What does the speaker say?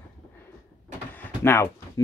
Now,